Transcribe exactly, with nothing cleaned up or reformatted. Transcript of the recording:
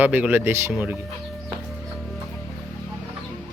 সব এগুলো দেশি মুরগি।